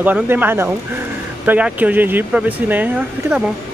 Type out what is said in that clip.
Agora não tem mais não. Vou pegar aqui um gengibre pra ver se, né? Aqui tá bom.